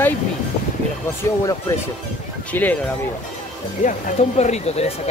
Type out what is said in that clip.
Caipi, que nos consiguió buenos precios. Chileno el amigo. Mirá, hasta un perrito tenés acá.